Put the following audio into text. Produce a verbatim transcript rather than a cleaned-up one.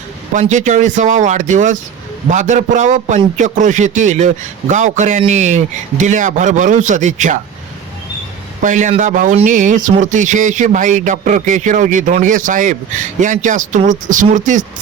पंचेचाळीसावा वाढदिवस भादरपुरा व पंचक्रोशीतील गावकऱ्यांनी दिल्या भरभरून सदिच्छा. पहिल्यांदा भाऊंनी स्मृतिशेष भाई डॉक्टर केशवरावजी धोंडगे साहेब यांच्या स्मृ स्मृती.